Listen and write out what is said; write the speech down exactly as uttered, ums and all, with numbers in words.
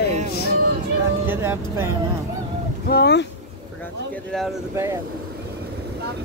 Forgot to get it out the van, huh? Huh? Forgot to get it out of the van.